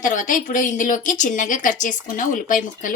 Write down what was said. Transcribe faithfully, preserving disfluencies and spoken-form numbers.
తర్వాత ఇప్పుడు ఇందులోకి చిన్నగా కట్ చేసుకున్న ఉల్లిపాయ ముక్కలు.